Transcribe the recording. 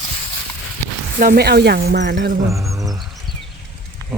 เราไม่เอาอย่างมานะคะทุกคน